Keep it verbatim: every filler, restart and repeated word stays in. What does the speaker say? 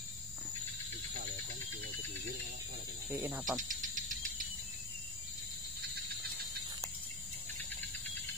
Ini apa?